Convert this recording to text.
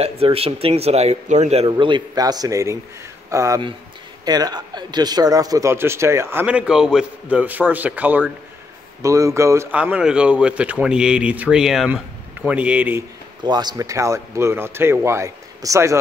There's some things that I learned that are really fascinating. And to start off with, I'll just tell you, I'm going to go with the, as far as the colored blue goes, I'm going to go with the 2080 3M 2080 gloss metallic blue, and I'll tell you why. Besides,